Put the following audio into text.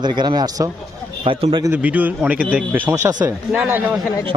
আমাদের গ্রামে আসছো ভাই, তোমরা কিন্তু ভিডিও অনেকে দেখবে, সমস্যা আছে? না না, সমস্যা নাই।